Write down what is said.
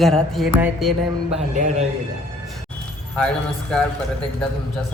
घरात हे नाही ते नाही म्हणून भांडे आणायला गेल्या. हाय, नमस्कार, परत एकदा तुमच्या.